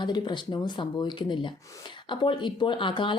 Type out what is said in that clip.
യാതൊരു പ്രശ്നവും സംഭവിക്കുന്നില്ല. അപ്പോൾ ഇപ്പോൾ അകാല